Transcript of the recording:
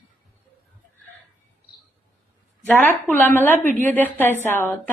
যারা খোলামেলা ভিডিও দেখতায় চাও।